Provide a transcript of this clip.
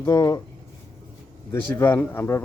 তো দেশি পান আমরা।